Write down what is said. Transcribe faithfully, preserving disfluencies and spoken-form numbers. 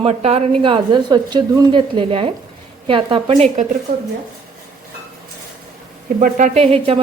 मटार आणि गाजर स्वच्छ धुवून घेतलेले आहेत. हे आता आपण एकत्र करूया. हे बटाटे ह्याच्यामध्ये.